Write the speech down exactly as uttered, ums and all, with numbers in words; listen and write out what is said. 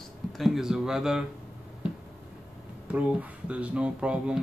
Thing is a weather proof, there's no problem.